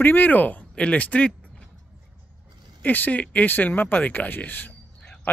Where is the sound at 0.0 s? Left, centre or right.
Left.